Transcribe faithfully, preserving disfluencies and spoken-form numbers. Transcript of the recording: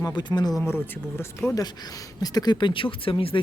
Мабуть, в минулому році був розпродаж. Ось такий панчох, це, мені здається,